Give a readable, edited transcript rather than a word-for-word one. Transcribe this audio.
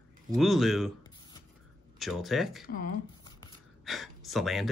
Wooloo, Joltik, Salandit.